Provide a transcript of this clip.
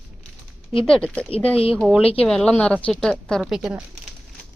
ഇതെടുത്ത് ഇത് ഈ ഹോളിക്ക് വെള്ളം നിറച്ചിട്ട് തെറിപ്പിക്കുന്നത്.